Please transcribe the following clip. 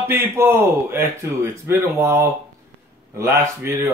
People, Etu, it's been a while. The last video